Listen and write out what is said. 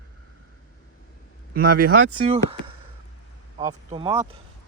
Навігацію, автомат.